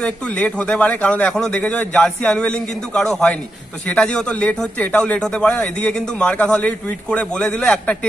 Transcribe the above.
একটু লেট হতে পারে, কারণ এখনো দেখেছো জার্সি আনভেলিং কিন্তু কারো হয়নি, তো সেটা যেহেতু লেট হচ্ছে এটাও লেট হতে পারে। এদিকে কিন্তু Marcus already tweet করে বলে দিল একটা।